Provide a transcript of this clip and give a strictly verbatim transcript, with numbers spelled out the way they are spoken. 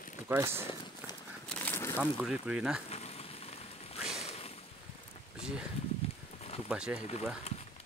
তো গাইস, কাম কৰি কৰি না বেছি দুখ পাইছে, সেইটো পৰা।